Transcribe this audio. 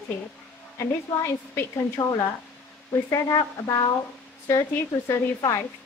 And this one is speed controller. We set up about 30 to 35.